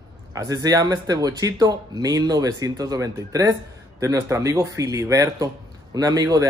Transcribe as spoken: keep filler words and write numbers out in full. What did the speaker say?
Así se llama este bochito, mil novecientos noventa y tres, de nuestro amigo Filiberto, un amigo de